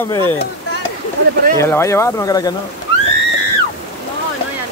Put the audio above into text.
Hombre. Y la va a llevar, ¿no crees que no? No, no, ya.